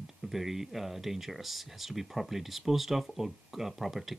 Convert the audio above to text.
very dangerous. It has to be properly disposed of or proper